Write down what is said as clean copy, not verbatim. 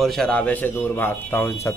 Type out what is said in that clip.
शराबे से दूर भागता हूँ इन सब।